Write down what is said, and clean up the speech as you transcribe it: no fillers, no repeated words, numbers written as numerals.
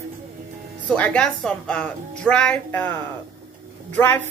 So I got some dry.